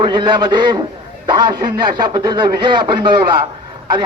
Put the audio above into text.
जिल्ह्यामध्ये 10-0 अशा पद्धतीचा विजय आपण मिळवला. आणि.